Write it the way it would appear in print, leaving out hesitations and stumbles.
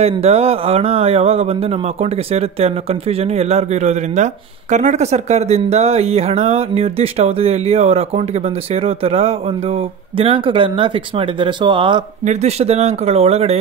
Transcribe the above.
ಇಂದ ಹಣ ಯಾವಾಗ ಬಂದು ನಮ್ಮ ಅಕೌಂಟ್ಗೆ ಸೇರುತ್ತೆ ಅನ್ನೋ ಕನ್ಫ್ಯೂಷನ್ ಎಲ್ಲರಿಗೂ ಇರೋದ್ರಿಂದ ಕರ್ನಾಟಕ ಸರ್ಕಾರದಿಂದ ಈ ಹಣ ನಿರ್ದಿಷ್ಟ ಅವಧಿಯಲ್ಲಿ ಅವರ ಅಕೌಂಟ್ಗೆ ಬಂದು ಸೇರೋ ಥರ ಒಂದು ದಿನಾಂಕಗಳನ್ನು ಫಿಕ್ಸ್ ಮಾಡಿದ್ದಾರೆ. ಸೊ ಆ ನಿರ್ದಿಷ್ಟ ದಿನಾಂಕಗಳ ಒಳಗಡೆ.